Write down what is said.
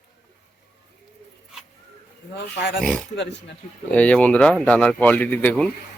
পায়রা দেখতে পারিস না ঠিক। এই যে বন্ধুরা, ডানার কোয়ালিটি দেখুন।